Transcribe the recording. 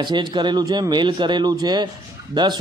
Message કરેલું છે, મેલ કરેલું છે. 10.